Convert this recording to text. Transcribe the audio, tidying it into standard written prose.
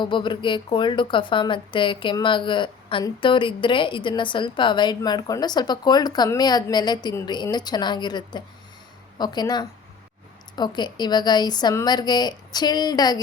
ಒಬ್ಬೊಬ್ರಿಗೆ ಕೋಲ್ಡು, ಕಫ ಮತ್ತು ಕೆಮ್ಮಾಗ ಅಂಥವ್ರಿದ್ದರೆ ಇದನ್ನು ಸ್ವಲ್ಪ ಅವಾಯ್ಡ್ ಮಾಡಿಕೊಂಡು ಸ್ವಲ್ಪ ಕೋಲ್ಡ್ ಕಮ್ಮಿ ಆದಮೇಲೆ ತಿನ್ನಿರಿ, ಇನ್ನೂ ಚೆನ್ನಾಗಿರುತ್ತೆ. ಓಕೆನಾ? ಓಕೆ, ಇವಾಗ ಈ ಸಮ್ಮರ್ಗೆ ಚಿಲ್ಡಾಗಿ.